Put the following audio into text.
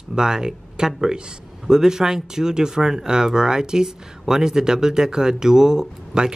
by Cadbury's. We'll be trying two different varieties. One is the Double Decker Duo by